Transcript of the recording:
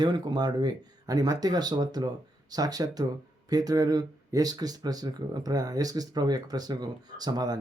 దేవుని కుమారుడివి అని మత్తయి గారి సువార్తలో సాక్షాత్తు పేతురు గారు యేసుక్రీస్తు ప్రభు యొక్క ప్రశ్నకు సమాధానం.